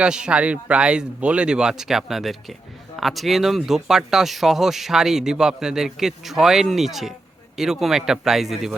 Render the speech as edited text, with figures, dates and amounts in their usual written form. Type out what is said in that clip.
শাড়ির প্রাইস বলে দিব আজকে আপনাদেরকে। আজকে কিন্তু দোপাট্টা সহ শাড়ি দিব আপনাদেরকে 6-এর নিচে, এরকম একটা প্রাইসে দিব।